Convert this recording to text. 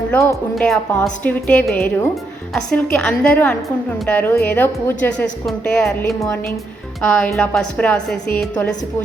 లో ఉండే ఆ పాజిటివిటీ వేరు. అసలుకి అందరూ అనుకుంటుంటారు ఏదో పూజ చేసేసుకుంటే ఎర్లీ మార్నింగ్ ఇలా పసుపు రాసేసి తులసి పూజ.